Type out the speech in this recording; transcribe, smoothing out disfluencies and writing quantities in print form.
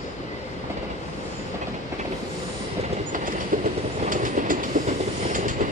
(no speech)